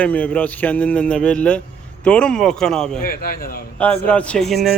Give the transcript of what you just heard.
Biraz kendinden de belli. Doğru mu Volkan abi? Evet, aynen abi. Ha, biraz çekindi.